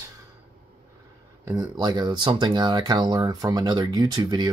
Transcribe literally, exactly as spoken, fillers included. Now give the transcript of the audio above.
And like a, something that I kind of learned from another YouTube video.